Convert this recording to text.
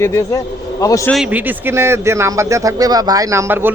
দিয়ে দিয়েছে। অবশ্যই ভিডিও স্ক্রিনে যে নাম্বার দেওয়া থাকবে বা ভাই নাম্বার বলে।